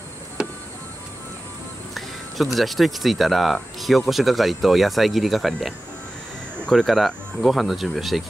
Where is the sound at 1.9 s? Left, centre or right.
Centre.